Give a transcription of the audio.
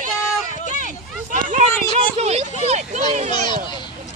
London, go to it.